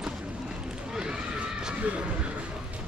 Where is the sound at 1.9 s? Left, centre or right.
Right.